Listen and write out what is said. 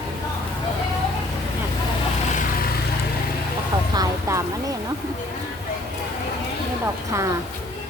เนี่ย เขาขายต๋ามอันนี้เนาะ นี่ดอกข่า